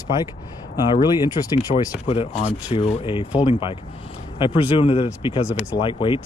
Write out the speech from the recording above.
Bike. Really interesting choice to put it onto a folding bike. I presume that it's because of its lightweight.